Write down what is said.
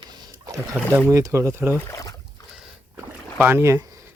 त्या खड्ड्यामध्ये थोडं थोडं पाणी आहे.